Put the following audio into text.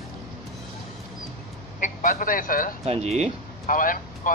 एक बात बताइए सर। हाँ जी। हमारे।